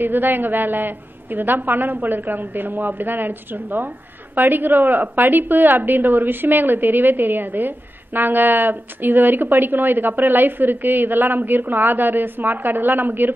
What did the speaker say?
இதுதான் எங்கள் வேலை, இதுதான் பண்ணணும் போல இருக்கிறாங்க தினமும் அப்படி தான் நினச்சிட்டு இருந்தோம். படிப்பு அப்படின்ற ஒரு விஷயமே எங்களுக்கு தெரியவே தெரியாது. நாங்கள் இது வரைக்கும் படிக்கணும், இதுக்கப்புறம் லைஃப் இருக்குது, இதெல்லாம் நமக்கு இருக்கணும், ஆதார், ஸ்மார்ட் கார்டு இதெல்லாம் நமக்கு.